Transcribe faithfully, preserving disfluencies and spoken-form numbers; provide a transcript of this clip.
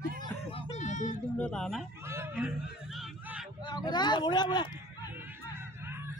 বঢ়িয়া বঢ়িয়া।